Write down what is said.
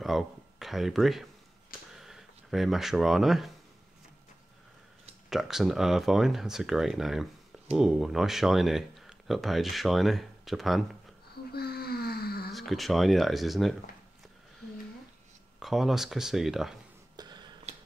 Al Cabri. Javier Mascherano. Jackson Irvine. That's a great name. Ooh, nice shiny. Look, page is shiny. Japan. Oh, wow. It's a good shiny that is, isn't it? Yeah. Carlos Casida.